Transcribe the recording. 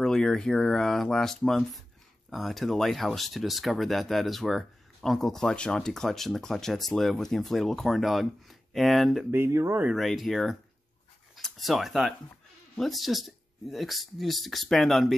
Earlier here last month to the lighthouse to discover that that is where Uncle Clutch, Auntie Clutch, and the Clutchettes live with the inflatable corn dog and baby Rory right here. So I thought, let's just expand on